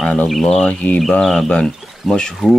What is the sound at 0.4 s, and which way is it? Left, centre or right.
Speech, centre.